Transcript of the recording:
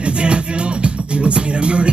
The devil, he wants me to murder.